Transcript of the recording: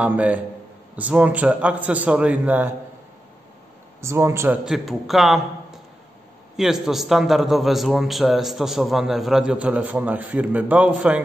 Mamy złącze akcesoryjne, złącze typu K. Jest to standardowe złącze stosowane w radiotelefonach firmy Baofeng.